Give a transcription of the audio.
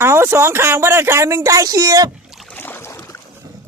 เอาสองข้างบ่ได้ข้างหนึ่งใจคีบ